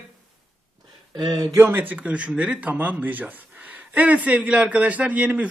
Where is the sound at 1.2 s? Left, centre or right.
Right.